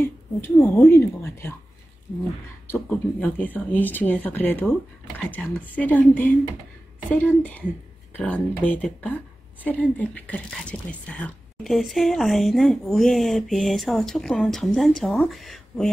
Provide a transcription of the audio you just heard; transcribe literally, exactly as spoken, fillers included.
좀 어울리는 것 같아요. 음, 조금 여기서 이 중에서 그래도 가장 세련된 세련된 그런 매듭과 세련된 핑크를 가지고 있어요. 이렇게 새 아이는 위에 비해서 조금 점잖죠. 위에.